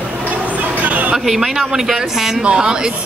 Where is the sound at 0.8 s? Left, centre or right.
Right.